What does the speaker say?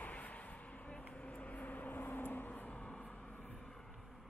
Dziękuję.